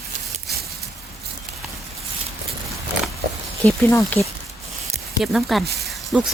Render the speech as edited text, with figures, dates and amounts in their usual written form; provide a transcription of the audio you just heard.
เก็บพี่น้องเก็บ เก็บนำกัน ลูก